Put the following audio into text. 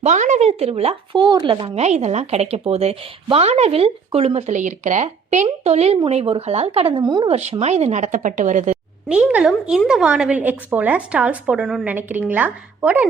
வானவில் திருவிழா 4ல தாங்க இதெல்லாம் கிடைக்க போகுது. வானவில் குழுமத்தில் இருக்கிற பெண் தொழில் முனைவோர்களால் கடந்த 3 வருஷமா இது நடத்தப்பட்டு வருது. நீங்களும் இந்த வானவில் எக்ஸ்போல ஸ்டால்ஸ் போடணும்னு நினைக்கிறீங்களா? உடனே.